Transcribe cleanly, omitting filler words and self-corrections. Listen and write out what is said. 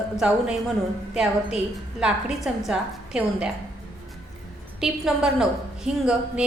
जाऊ नये म्हणून त्यावरती लाकडी चमचा ठेवून द्या. टीप नंबर 9, हिंग.